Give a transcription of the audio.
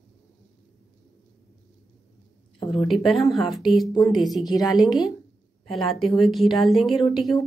अब रोटी पर हम हाफ टी स्पून देसी घी डालेंगे। फैलाते हुए घी डाल देंगे रोटी के ऊपर।